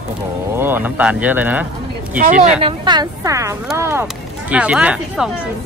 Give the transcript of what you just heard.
โอ้โห น้ำตาลเยอะเลยนะ กี่ชิ้นเนี่ย น้ำตาล3รอบ กี่ชิ้นเนี่ย 12 ชิ้น